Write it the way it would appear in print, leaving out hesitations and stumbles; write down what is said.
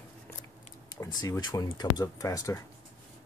And see which one comes up faster.